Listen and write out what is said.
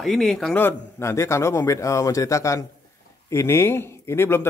Ini Kang Don, nanti Kang Don menceritakan ini belum.